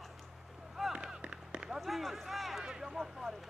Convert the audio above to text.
Gabri, dobbiamo fare?